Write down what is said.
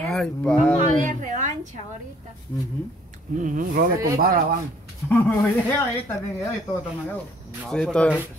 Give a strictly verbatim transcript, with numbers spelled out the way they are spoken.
Ay, padre. Vamos a ver revancha ahorita. Uh-huh. Uh-huh. Robe con barra van. Oye, ahí también, ahí todo tamaño. Sí, todo.